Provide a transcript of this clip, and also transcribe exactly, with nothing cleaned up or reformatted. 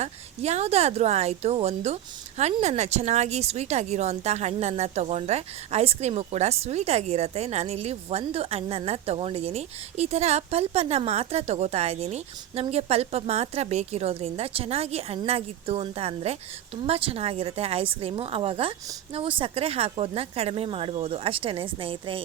ಯಾವುದಾದ್ರೂ ಆಯಿತು, ಒಂದು ಹಣ್ಣನ್ನು ಚೆನ್ನಾಗಿ ಸ್ವೀಟಾಗಿರೋವಂಥ ಹಣ್ಣನ್ನು ತೊಗೊಂಡ್ರೆ ಐಸ್ ಕ್ರೀಮು ಕೂಡ ಸ್ವೀಟಾಗಿರುತ್ತೆ. ನಾನಿಲ್ಲಿ ಒಂದು ಹಣ್ಣನ್ನು ತೊಗೊಂಡಿದ್ದೀನಿ. ಈ ಥರ ಪಲ್ಪನ್ನು ಮಾತ್ರ ತೊಗೋತಾ ಇದ್ದೀನಿ. ನಮಗೆ ಪಲ್ಪ್ ಮಾತ್ರ ಬೇಕಿರೋದ್ರಿಂದ ಚೆನ್ನಾಗಿ ಹಣ್ಣಾಗಿತ್ತು ಅಂತ ಅಂದರೆ ತುಂಬ ಚೆನ್ನಾಗಿರುತ್ತೆ ಐಸ್ ಕ್ರೀಮು. ಆವಾಗ ನಾವು ಸಕ್ಕರೆ ಹಾಕೋದನ್ನ ಕಡಿಮೆ ಮಾಡ್ಬೋದು ಅಷ್ಟೇ ಸ್ನೇಹಿತರೆ.